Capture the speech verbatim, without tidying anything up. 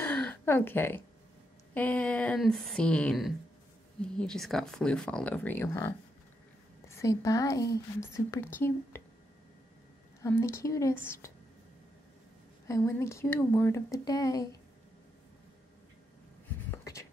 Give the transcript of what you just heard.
Okay. And scene. You just got floof all over you, huh? Say bye. I'm super cute. I'm the cutest. I win the cute award of the day. Look at your